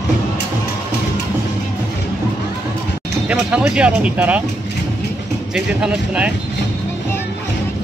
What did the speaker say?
でも楽しいやろ、見たら。全然楽しくない？